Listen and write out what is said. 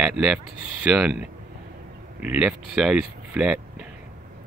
Left, sun. Left side is flat.